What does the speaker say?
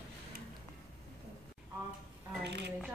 Off,